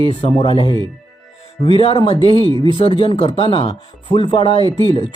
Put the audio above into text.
समोर आले आहे. विरारमध्येही विसर्जन करताना फुलपाडा येथील.